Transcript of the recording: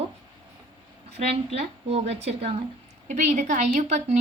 ஃப்ரண்ட்டில் OH இருக்காங்க. இப்போ இதுக்கு ஐயூபக்.